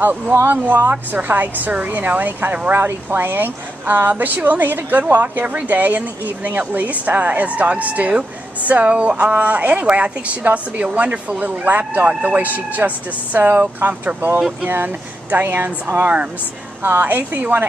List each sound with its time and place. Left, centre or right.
0.5 s a woman's voice: right